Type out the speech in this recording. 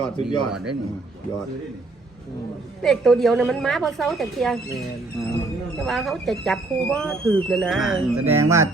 อดสุดยอด ได้นี่ ยอด เลขตัวเดียวเนี่ยมันมาพอเซาจากเทีย แต่ว่าเขาจะจับคู่บ่ถือนะนะ แสดงว่า